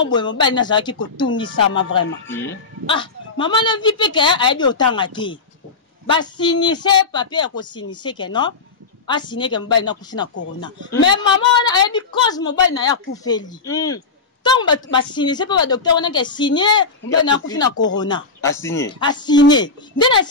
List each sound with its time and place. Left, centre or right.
0.0 s a woman's voice: centre
10.3 s speech: left
11.1 s a woman's voice: centre